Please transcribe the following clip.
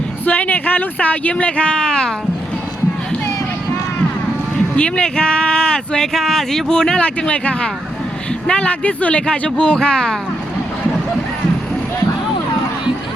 สวยหน่อยค่ะ ลูกสาวยิ้มเลยค่ะ ยิ้มเลยค่ะ สวยค่ะ สีชมพูน่ารักจังเลยค่ะ น่ารักที่สุดเลยค่ะชมพูค่ะ